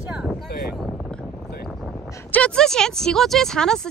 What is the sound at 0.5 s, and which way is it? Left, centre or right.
Speech, left.